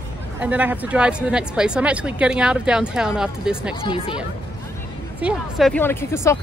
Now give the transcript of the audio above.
And then I have to drive to the next place. So I'm actually getting out of downtown after this next museum. So yeah, so if you want to kick a sock